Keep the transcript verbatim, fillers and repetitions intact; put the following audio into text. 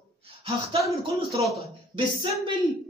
هختار من كل strata بال simple.